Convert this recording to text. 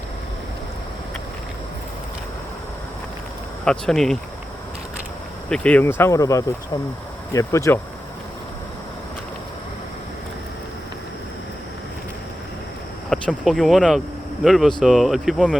하천이 이렇게 영상으로 봐도 참 예쁘죠. 하천 폭이 워낙 넓어서 얼핏 보면.